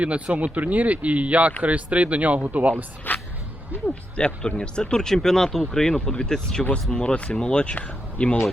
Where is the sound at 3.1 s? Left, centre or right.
Left.